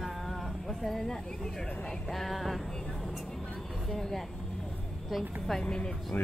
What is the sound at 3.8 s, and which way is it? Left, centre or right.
Speech, centre.